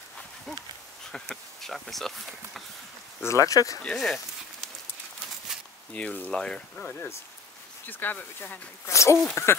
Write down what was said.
Shocked myself. Is it electric? Yeah. You liar. No, it is. Just grab it with your hand. Like, grab it. Oh!